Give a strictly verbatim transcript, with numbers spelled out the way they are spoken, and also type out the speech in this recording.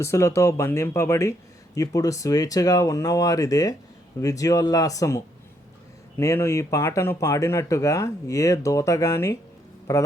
గొలుసులతో బంధింపబడి ఇప్పుడు స్వేచ్ఛగా ఉన్నవారిదే విజయోల్లాసము. నేను ఈ పాటను పాడినట్టుగా ఏ దూతగాని.